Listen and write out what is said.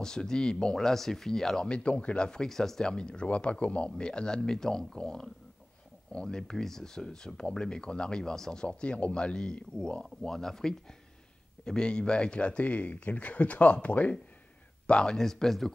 On se dit, bon, là, c'est fini. Alors, mettons que l'Afrique, ça se termine. Je ne vois pas comment, mais en admettant qu'on épuise ce problème et qu'on arrive à s'en sortir, au Mali ou en Afrique, eh bien, il va éclater quelque temps après par une espèce de